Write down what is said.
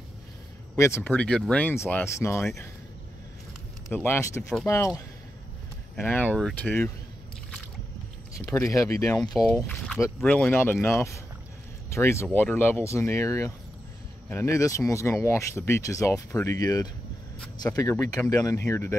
We had some pretty good rains last night that lasted for about an hour or two. Some pretty heavy downfall, but really not enough to raise the water levels in the area. And I knew this one was going to wash the beaches off pretty good. So I figured we'd come down in here today.